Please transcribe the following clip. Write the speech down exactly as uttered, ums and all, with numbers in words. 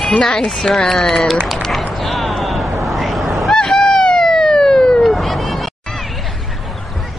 Nice run.